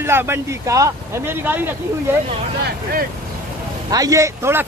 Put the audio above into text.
मंडी का। मेरी गाड़ी रखी हुई है, आइए थोड़ा।